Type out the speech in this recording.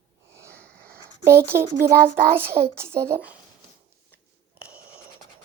Belki biraz daha şey çizerim.